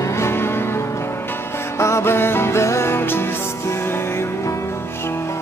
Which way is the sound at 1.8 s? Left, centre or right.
Left.